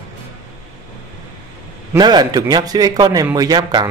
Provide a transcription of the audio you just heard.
ၼႂ်းဢၼ်ထုၵ်ႇၺွပ်း 11 ၵေႃႉၼႆႉ မိူဝ်ႈယၢမ်းၵၢင်